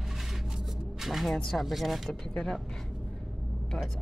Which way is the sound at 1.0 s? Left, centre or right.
Centre.